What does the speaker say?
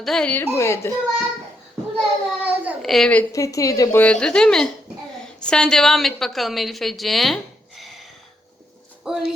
Da her yeri boyadı. Buralara da Evet, peteği de boyadı değil mi? Evet. Sen devam et bakalım Elifeciğim.